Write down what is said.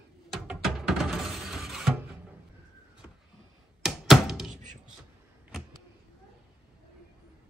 Geçmiş olsun.